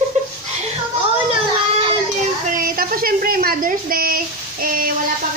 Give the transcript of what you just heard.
Oo naman, syempre. Tapos syempre, Mother's Day, eh, wala pa.